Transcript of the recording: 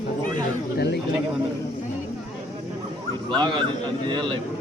మీరు బాగా అది చేయాలి ఇప్పుడు.